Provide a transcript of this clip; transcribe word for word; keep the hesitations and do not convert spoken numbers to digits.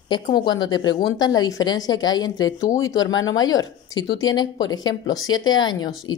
Es como cuando te preguntan la diferencia que hay entre tú y tu hermano mayor. Si tú tienes, por ejemplo, siete años y